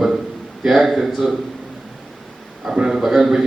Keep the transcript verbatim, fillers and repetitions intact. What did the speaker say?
त्याग त्यांचं आपल्याला बघायला पाहिजे.